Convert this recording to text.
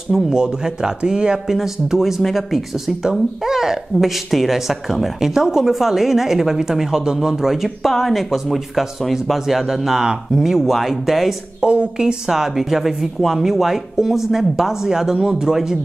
No modo retrato, e é apenas 2 megapixels, então é besteira essa câmera. Então, como eu falei, né, ele vai vir também rodando o Android Pie, né, com as modificações baseadas na MIUI 10, ou quem sabe já vai vir com a MIUI 11, né, baseada no Android.